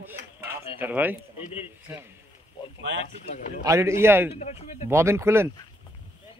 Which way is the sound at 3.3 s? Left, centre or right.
Left.